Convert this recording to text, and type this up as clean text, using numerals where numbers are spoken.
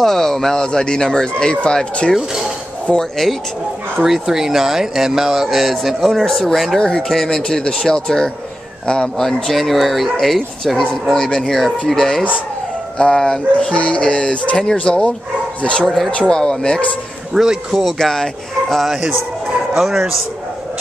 Hello, Mallow's ID number is A5248339, and Mallow is an owner surrender who came into the shelter on January 8th, so he's only been here a few days. He is 10 years old. He's a short-haired Chihuahua mix. Really cool guy. His owners